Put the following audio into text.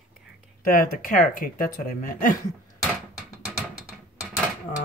The carrot cake, that's what I meant.